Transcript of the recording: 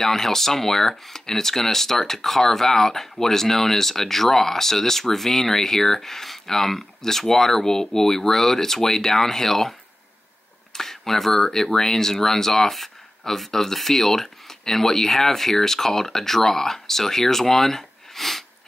Downhill somewhere, and it's going to start to carve out what is known as a draw. So this ravine right here, this water will erode its way downhill whenever it rains and runs off of the field. And what you have here is called a draw. So here's one,